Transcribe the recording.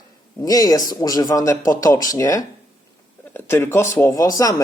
Nie jest używane potocznie, tylko słowo zamek.